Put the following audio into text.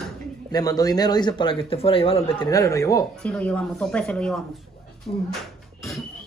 Le mandó dinero, dice, para que usted fuera a llevarlo al veterinario, ¿lo llevó? Sí, lo llevamos, dos veces lo llevamos.